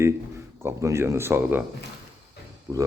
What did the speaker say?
Qapıdan girəndə sağda. Burada.